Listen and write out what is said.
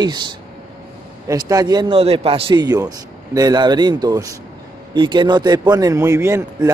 Está lleno de pasillos, de laberintos, y que no te ponen muy bien.